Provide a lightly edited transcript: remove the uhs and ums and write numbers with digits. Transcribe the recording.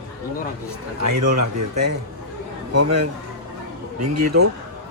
인호랑 비슷하죠. 아, 인호랑 비슷해? 그러면 민기도?